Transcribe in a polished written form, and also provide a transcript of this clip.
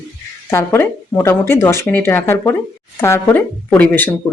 তারপরে মোটামুটি 10 মিনিট রাখার পরে তারপরে পরিবেশন করব।